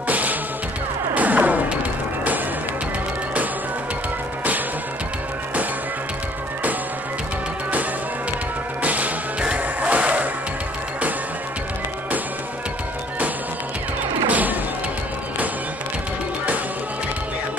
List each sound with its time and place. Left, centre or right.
0.1 s music: right
8.8 s music: right
14.2 s music: right